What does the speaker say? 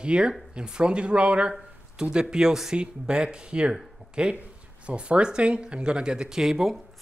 Here and from this router to the PLC back here, okay? So first thing, I'm gonna get the cable.